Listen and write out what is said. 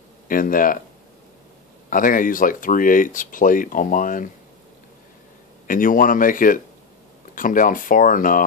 In that, I think I use like 3/8 plate on mine, and you want to make it come down far enough.